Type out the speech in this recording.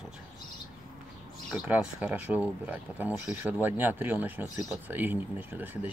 Вот. Как раз хорошо его убирать, потому что еще 2 дня, 3 он начнет сыпаться и гнить начнет, если.